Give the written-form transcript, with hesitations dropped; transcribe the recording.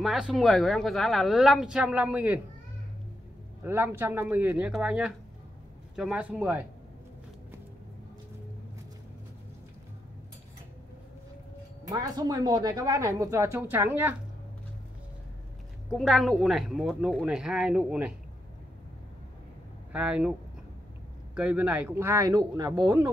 Mã số 10 của em có giá là 550.000. 550.000 nhé các bác nhé. Cho mã số 10. Mã số 11 này các bác này, một giò trâu trắng nhá. Cũng đang nụ này, một nụ này, hai nụ này. Hai nụ. Cây bên này cũng hai nụ là 4 nụ.